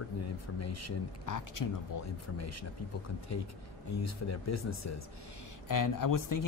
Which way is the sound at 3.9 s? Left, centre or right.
Left.